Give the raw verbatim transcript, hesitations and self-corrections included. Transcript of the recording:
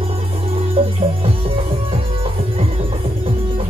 (no speech)